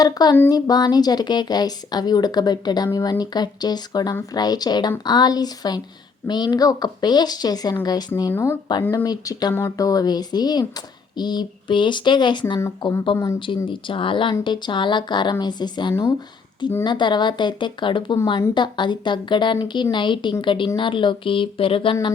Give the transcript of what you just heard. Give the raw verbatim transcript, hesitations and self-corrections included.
వరకు అన్నీ బాగానే జరిగాయి గైస్. అవి ఉడకబెట్టడం, ఇవన్నీ కట్ చేసుకోవడం, ఫ్రై చేయడం, all is fine. మెయిన్గా ఒక పేస్ట్ చేశాను గైస్ నేను, పండు మిర్చి టమాటో వేసి. ఈ పేస్టే గైస్ నన్ను కొంప ముంచింది. చాలా అంటే చాలా కారం వేసేసాను. తిన్న తర్వాత అయితే కడుపు మంట, అది తగ్గడానికి నైట్ ఇంకా డిన్నర్లోకి పెరుగన్నం.